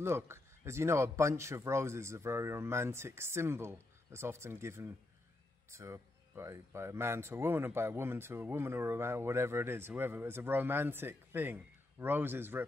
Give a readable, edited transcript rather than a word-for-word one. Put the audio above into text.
Look. As you know, a bunch of roses is a very romantic symbol that's often given by a man to a woman, or by a woman to a woman, or a man, or whatever it is, whoever. It's a romantic thing. Roses.